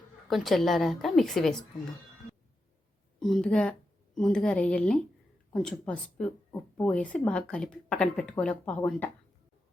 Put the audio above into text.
కొంచెం చల్లారాక మిక్సీ వేసుకుందాం. ముందుగా రొయ్యల్ని కొంచెం పసుపు, ఉప్పు వేసి బాగా కలిపి పక్కన పెట్టుకోవాలి ఒక పావుగంట.